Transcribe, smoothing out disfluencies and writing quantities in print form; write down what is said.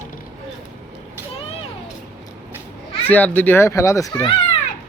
Chair দুটি হয়ে ফেলা দেশ কিনা।